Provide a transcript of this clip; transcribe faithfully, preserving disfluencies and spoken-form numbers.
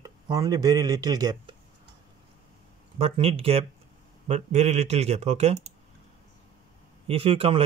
Only very little gap, but need gap, but very little gap. Okay, if you come like